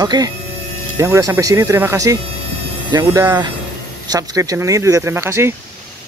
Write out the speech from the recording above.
Oke, yang udah sampai sini terima kasih. Yang udah subscribe channel ini juga terima kasih.